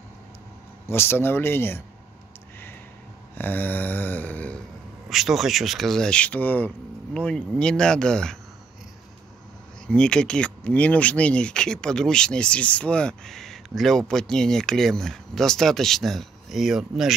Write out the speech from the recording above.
Восстановления. Что хочу сказать, что ну, не надо никаких, не нужны никакие подручные средства для уплотнения клеммы. Достаточно ее нажать.